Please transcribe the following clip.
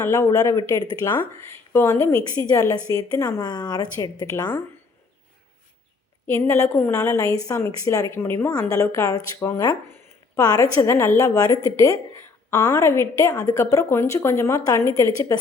நல்லா உலர விட்டு எடுத்துக்கலாம். இப்போ வந்து மிக்சி ஜாரில் சேர்த்து நம்ம அரைச்சி எடுத்துக்கலாம். எந்த அளவுக்கு உங்களால் நைஸாக மிக்சியில் அரைக்க முடியுமோ அந்த அளவுக்கு அரைச்சிக்கோங்க. இப்போ அரைச்சதை நல்லா வறுத்துட்டு ஆற விட்டு அதுக்கப்புறம் கொஞ்சம் கொஞ்சமாக தண்ணி தெளித்து.